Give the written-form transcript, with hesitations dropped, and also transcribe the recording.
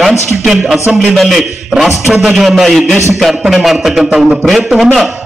Constituent ಅಸೆಂಬ್ಲಿನಲ್ಲಿ ರಾಷ್ಟ್ರಧ್ವಜವನ್ನ ಈ ದೇಶಕ್ಕೆ ಅರ್ಪಣೆ ಮಾಡ್ತಕ್ಕಂಥ ಒಂದು ಪ್ರಯತ್ನವನ್ನ.